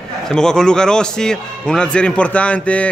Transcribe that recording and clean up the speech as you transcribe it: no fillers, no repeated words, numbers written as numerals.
Siamo qua con Luca Rossi, 1-0 importante.